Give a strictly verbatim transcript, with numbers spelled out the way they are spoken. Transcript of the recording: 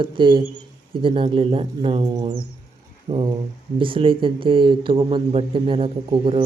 ಮತ್ತು ಇದನ್ನಾಗಲಿಲ್ಲ. ನಾವು ಬಿಸಿಲೈತಂತೆ ತೊಗೊಂಬಂದು ಬಟ್ಟೆ ಮೇಲೆ ಹಾಕಕ್ಕೆ ಹೋಗೋರು.